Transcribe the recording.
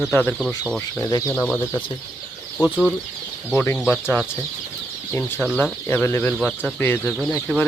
তাদের কোনো সমস্যা নেই। দেখেন আমাদের কাছে প্রচুর বোর্ডিং বাচ্চা আছে, ইনশাল্লাহ অ্যাভেলেবেল বাচ্চা পেয়ে যাবেন। একেবারে।